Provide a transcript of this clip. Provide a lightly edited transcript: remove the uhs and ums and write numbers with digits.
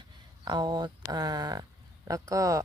เอา แล้วก็